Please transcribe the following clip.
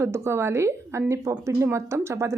రుద్దుకోవాలి. అన్ని పిండి మొత్తం చపాతీ.